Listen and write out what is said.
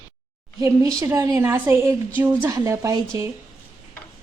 हे मिश्रण आहे ना असं एकजीव झालं पाहिजे.